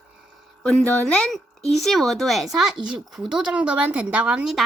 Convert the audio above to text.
온도는 25도에서 29도 정도면 된다고 합니다.